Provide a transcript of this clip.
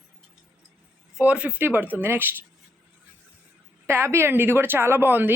450 పడుతుంది. Next tabby అండి, ఇది కూడా చాలా బాగుంది.